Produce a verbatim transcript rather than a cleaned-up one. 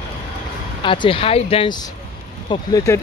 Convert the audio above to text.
At a high dense populated.